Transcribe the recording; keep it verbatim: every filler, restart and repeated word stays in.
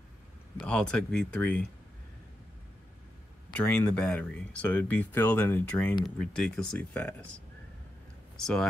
The Haltech V three drained the battery, so it'd be filled and it drained ridiculously fast. So I